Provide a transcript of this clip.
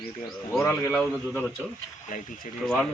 ఓవరాల్గా ఎలా ఉందో చూద్దాం వచ్చాం. వాళ్ళు.